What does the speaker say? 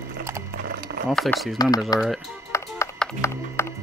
I'll fix these numbers, alright.